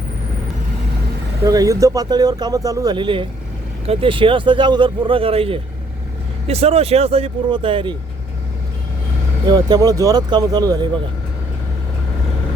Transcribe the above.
हे बघा, युद्ध पातळीवर कामं चालू झालेली आहे, कारण ते सिंहस्थाच्या अगोदर पूर्ण करायचे. ही सर्व सिंहस्थाची पूर्वतयारी. तेव्हा त्यामुळे जोरात कामं चालू झाले बघा.